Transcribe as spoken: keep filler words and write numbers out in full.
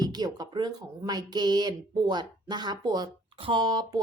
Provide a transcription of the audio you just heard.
เกี่ยวกับเรื่องของไมเกรนปวดนะคะ ปวดคอปวด